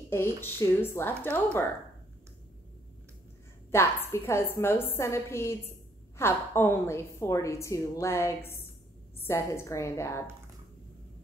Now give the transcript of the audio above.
8 shoes left over. That's because most centipedes have only 42 legs, said his granddad.